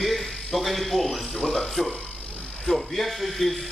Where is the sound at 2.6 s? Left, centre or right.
Centre.